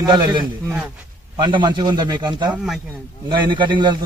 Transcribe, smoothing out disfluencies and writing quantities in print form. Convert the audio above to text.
వెళ్ళింది. పంట మంచిగా ఉందా మీకంతా? ఇంకా ఎన్ని కటింగ్లు వెళ్తుంది?